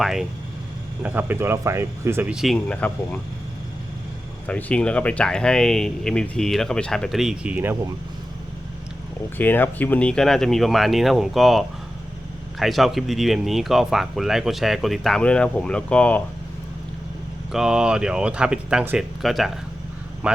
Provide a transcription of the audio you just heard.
ฟ นะครับ เป็นตัวรับไฟคือ switching นะครับผม switching แล้วก็ไปจ่ายให้ MPPT แล้วก็ไปชาร์จแบตเตอรี่อีกทีนะครับผม โอเคนะครับ คลิปวันนี้ก็น่าจะมีประมาณนี้นะครับผมก็ ใครชอบคลิปดีๆแบบนี้ก็ฝากกดไลค์กดแชร์กดติดตามด้วยนะครับผมแล้วก็ เดี๋ยวถ้าไปติดตั้งเสร็จก็จะ มา